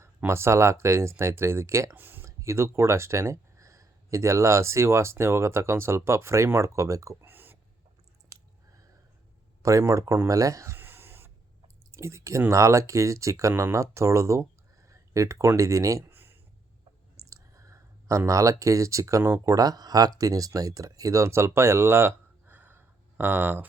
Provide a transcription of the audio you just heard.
ಮಸಾಲ ಹಾಕ್ತಾಯಿದ್ದೀನಿ ಸ್ನೇಹಿತರೆ ಇದಕ್ಕೆ. ಇದು ಕೂಡ ಅಷ್ಟೇ, ಇದೆಲ್ಲ ಹಸಿ ವಾಸನೆ ಹೋಗೋ ತನಕ ಒಂದು ಸ್ವಲ್ಪ ಫ್ರೈ ಮಾಡ್ಕೋಬೇಕು. ಫ್ರೈ ಮಾಡ್ಕೊಂಡ್ಮೇಲೆ ಇದಕ್ಕೆ 4 ಕೆಜಿ ಚಿಕನನ್ನು ತೊಳೆದು ಇಟ್ಕೊಂಡಿದ್ದೀನಿ. ಆ 4 ಕೆಜಿ ಚಿಕನು ಕೂಡ ಹಾಕ್ತೀನಿ ಸ್ನೇಹಿತರೆ. ಇದೊಂದು ಸ್ವಲ್ಪ ಎಲ್ಲ.